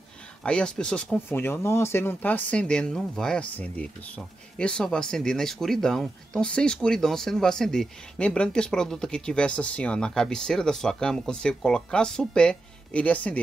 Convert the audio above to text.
Aí as pessoas confundem, oh, nossa, ele não está acendendo. Não vai acender, pessoal. Ele só vai acender na escuridão. Então, sem escuridão, você não vai acender. Lembrando que esse produto aqui tivesse assim, ó, na cabeceira da sua cama, quando você colocasse o pé, ele ia acender.